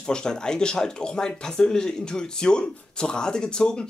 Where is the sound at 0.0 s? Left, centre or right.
Centre.